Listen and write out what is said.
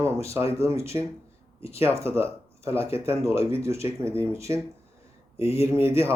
Saydığım için 2 haftada felaketten dolayı video çekmediğim için 27.